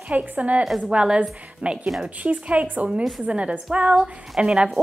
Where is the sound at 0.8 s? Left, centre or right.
Right.